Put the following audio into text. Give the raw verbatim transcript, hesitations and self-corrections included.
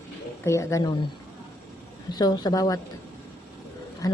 Kaya ganun. So, sa bawat